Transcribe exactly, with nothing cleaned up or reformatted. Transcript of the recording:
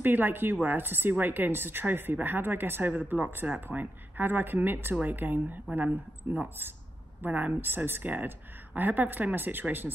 Be like you were, to see weight gain as a trophy, but how do I get over the block to that point? How do I commit to weight gain when I'm not, when I'm so scared? I hope I've explained my situation.